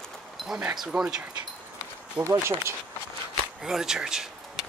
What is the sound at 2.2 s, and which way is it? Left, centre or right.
Speech, right.